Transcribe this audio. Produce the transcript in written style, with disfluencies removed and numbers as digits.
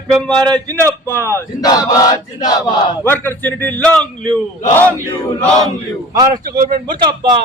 FMRI जिंदाबाद. जिंदाबाद, जिंदाबाद. Workers unity long live. Long live, long live. Maharashtra government मुर्दाबाद.